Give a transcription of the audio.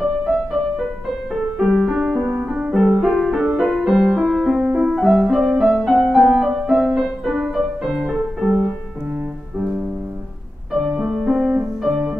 (no speech)